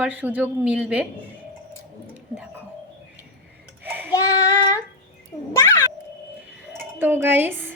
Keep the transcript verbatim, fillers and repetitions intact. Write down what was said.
সুযোগ মিলবে। দেখো তো গাইস।